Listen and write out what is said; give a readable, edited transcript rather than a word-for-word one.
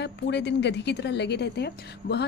पूरे दिन गधे की तरह लगे रहते हैं, वह।